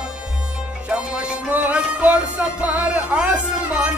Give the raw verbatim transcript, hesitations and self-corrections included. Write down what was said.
شمش مج کوٚر سفر آسمان۔